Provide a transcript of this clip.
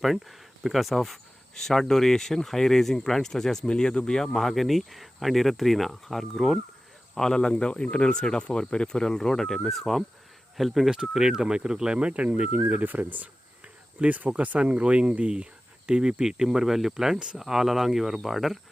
Because of short duration, high raising plants such as Melia dubia, mahogany and Erythrina are grown all along the internal side of our peripheral road at MS Farm, helping us to create the microclimate and making the difference. Please focus on growing the TVP, timber value plants, all along your border.